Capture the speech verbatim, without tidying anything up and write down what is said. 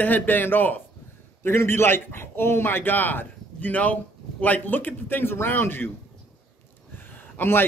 The headband off. They're gonna be like, oh my God, you know? Like, look at the things around you. I'm like,